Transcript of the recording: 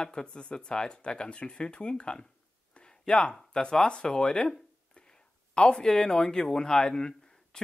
Kürzester Zeit da ganz schön viel tun kann. Ja, das war's für heute. Auf Ihre neuen Gewohnheiten.